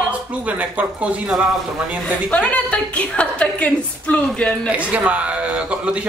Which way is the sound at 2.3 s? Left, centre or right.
Centre.